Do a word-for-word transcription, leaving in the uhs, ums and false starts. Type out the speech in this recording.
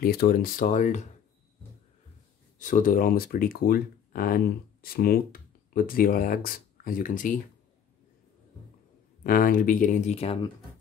Play Store installed. So the ROM is pretty cool and smooth with zero lags, as you can see. And you'll be getting a Gcam.